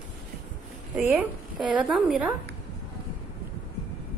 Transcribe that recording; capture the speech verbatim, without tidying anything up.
तो ये कहेगा था मेरा।